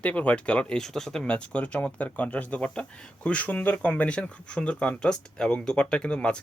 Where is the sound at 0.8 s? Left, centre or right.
Centre.